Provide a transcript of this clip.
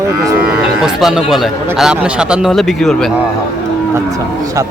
55 বলে। আর আপনি 57 হলে বিক্রি করবেন? আচ্ছা।